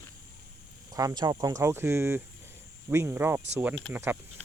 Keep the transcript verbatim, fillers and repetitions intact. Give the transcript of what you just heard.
ความชอบของเขาคือ วิ่งรอบสวนนะครับ